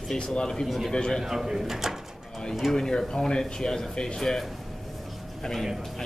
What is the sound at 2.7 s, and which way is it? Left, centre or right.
Speech, centre.